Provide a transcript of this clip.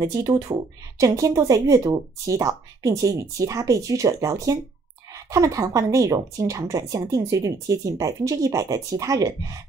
的基督徒，整天都在阅读、祈祷，并且与其他被拘者聊天。他们谈话的内容经常转向定罪率接近100%的其他人。